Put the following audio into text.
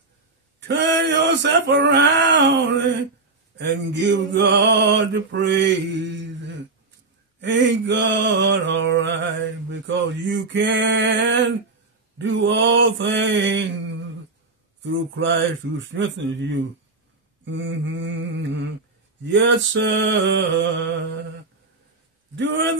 Turn yourself around and give God the praise. Ain't God all right? Because you can do all things through Christ who strengthens you. Mm-hmm. Yes, sir. During